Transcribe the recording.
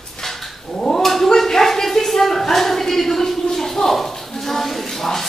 Оо, тэгвэл толь гэрлийг сайн ойлгодог гэдэг дүгнэлтэнд хүрч болох уу?